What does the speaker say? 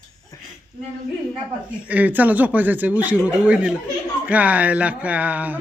ए चला, झोपायचं, उशीर होतो वहिनीला. काय लाका.